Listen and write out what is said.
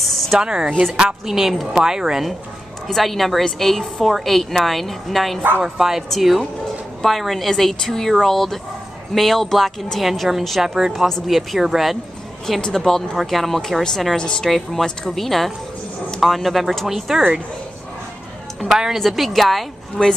Stunner. He is aptly named Byron. His ID number is A4899452. Byron is a 2-year-old male black and tan German Shepherd, possibly a purebred. Came to the Baldwin Park Animal Care Center as a stray from West Covina on November 23rd. And Byron is a big guy, weighs